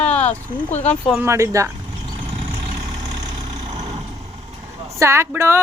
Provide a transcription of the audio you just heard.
ಸುಮ್ ಕುತ್ಕೊಂಡು ಫೋನ್ ಮಾಡಿದ್ದ. ಸಾಕ್ ಬಿಡೋ.